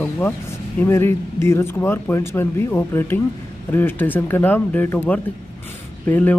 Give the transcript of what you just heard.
ये मेरी धीरज कुमार pointsman भी ऑपरेटिंग रजिस्ट्रेशन का नाम, date of birth, pay level.